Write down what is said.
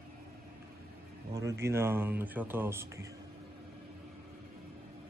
Oryginalny, fiatowski.